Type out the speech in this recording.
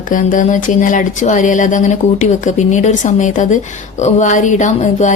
എന്താണെന്ന് വെച്ച് കഴിഞ്ഞാൽ അടിച്ചു വാരിയാൽ അതങ്ങനെ കൂട്ടി വെക്കുക, പിന്നീട് ഒരു സമയത്ത് അത് വാരിയിടാം.